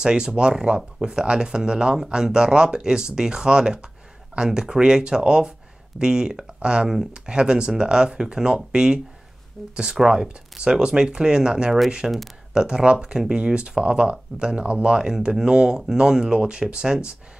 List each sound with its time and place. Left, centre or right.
0.0 s speech: centre
9.6 s speech: centre
9.9 s speech: centre